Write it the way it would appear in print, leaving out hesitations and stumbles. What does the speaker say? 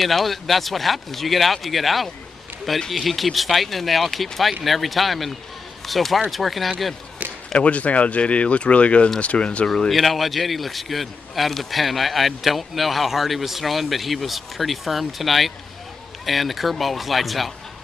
You know, that's what happens. You get out, you get out. But he keeps fighting, and they all keep fighting every time. And so far, it's working out good. And what did you think out of JD? He looked really good in his 2 innings of relief. You know what? JD looks good out of the pen. I don't know how hard he was throwing, but he was pretty firm tonight, and the curveball was lights out.